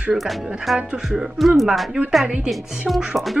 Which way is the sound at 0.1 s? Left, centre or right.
Centre.